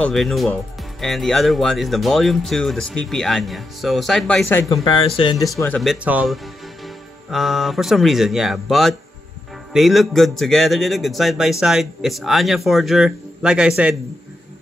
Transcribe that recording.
Renewal, and the other one is the Volume 2, the Sleepy Anya. So side by side comparison, this one is a bit tall for some reason, yeah, but they look good together. They look good side by side. It's Anya Forger. Like I said,